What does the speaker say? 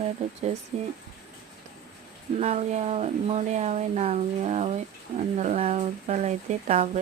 Rate వచ్చేసి 450, 350, 450, 150 రూపాయలు అయితే టాప్.